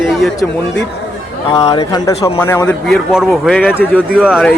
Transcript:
এই হচ্ছে মন্দির, আর এখানটা সব মানে আমাদের বিয়ের পর্ব হয়ে গেছে যদিও। আর এই